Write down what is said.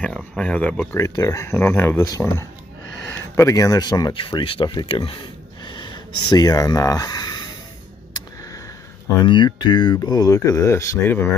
I have that book right there. I don't have this one. But again, there's so much free stuff you can see on YouTube. Oh, look at this. Native American.